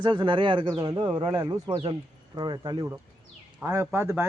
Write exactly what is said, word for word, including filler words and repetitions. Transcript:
Cells நிறையா இருக்கிறது வந்து ஒரு வேளை லூஸ் மோஷன் தள்ளி விடும். அதை பார்த்து.